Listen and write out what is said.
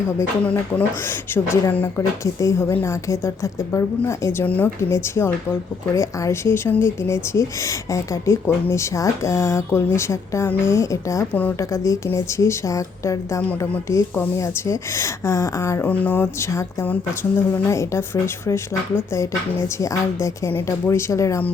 হবে, কোনো না কোনো সবজি রান্না করে খেতেই হবে, না খেয়ে তো আর থাকতে পারবো না। এজন্য কিনেছি অল্প অল্প করে। আর সেই সঙ্গে কিনেছি এক আটি কলমি শাক। কলমি শাকটা আমি এটা 15 টাকা দিয়ে কিনেছি। শাকটার দাম মোটামুটি কমই আছে। আর অন্য শাক তেমন পছন্দ হলো না, এটা ফ্রেশ ফ্রেশ লাগলো তাই এটা কিনেছি। আর দেখেন এটা বরিশালের।